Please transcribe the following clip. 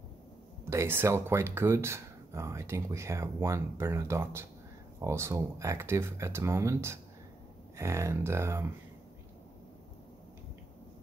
They sell quite good. I think we have one Bernadotte also active at the moment, and